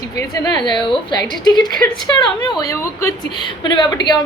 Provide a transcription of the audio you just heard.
পেয়েছে না, ও ফ্লাইটের টিকিট কাটছে আর আমি ওয়ো বুক করছি, মানে ব্যাপারটা কেমন।